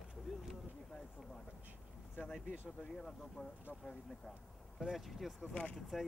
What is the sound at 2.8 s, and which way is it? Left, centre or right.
Speech, left.